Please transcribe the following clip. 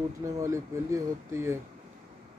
टूटने वाली पहली होती है।